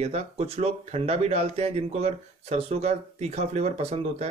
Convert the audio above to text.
था। कुछ लोग ठंडा भी डालते हैं जिनको अगर सरसों का तीखा फ्लेवर पसंद होता है।